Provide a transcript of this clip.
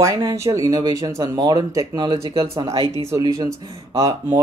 Financial innovations and modern technologicals and IT solutions are.